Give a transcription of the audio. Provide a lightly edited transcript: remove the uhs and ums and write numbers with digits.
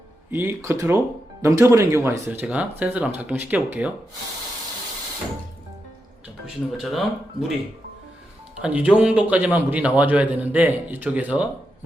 이 겉으로 넘쳐버리는 경우가 있어요. 제가 센서를 한번 작동시켜 볼게요. 자, 보시는 것처럼 물이 한 이 정도까지만 물이 나와줘야 되는데 이쪽에서.